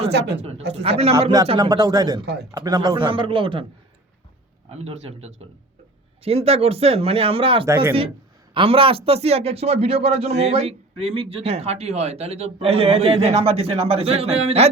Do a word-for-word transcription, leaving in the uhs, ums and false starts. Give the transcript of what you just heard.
চাপেন। আপনি আপনি নাম্বারগুলো আপনি নাম্বারটা উঠাই দেন, আপনি নাম্বার উঠান। আপনার নাম্বারগুলো ওঠান। আমি ধরছি, আপনি টাচ করেন। চিন্তা করছেন, মানে আমরা আসতাছি, আমরা আসতাছি এক এক সময় ভিডিও করার জন্য মোবাইল। প্রেমিক প্রেমিক যদি হ্যাঁ। খাঁটি হয় তাহলে তো এই যে এই যে, এই যে নাম্বার দিছে, নাম্বার দিছে। ওকে, ওকে, আমি হ্যাঁ।